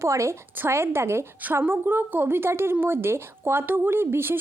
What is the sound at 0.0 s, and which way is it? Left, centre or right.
A woman's voice, right.